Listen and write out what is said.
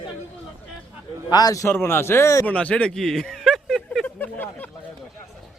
আর সর্বনাশ, এই সর্বনাশ, এটা কি?